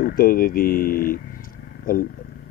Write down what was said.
Ute di.